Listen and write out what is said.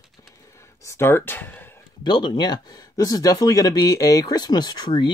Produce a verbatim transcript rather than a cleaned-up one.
start building. Yeah, this is definitely gonna be a Christmas tree.